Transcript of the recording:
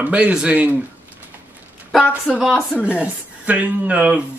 Amazing box of awesomeness. Thing of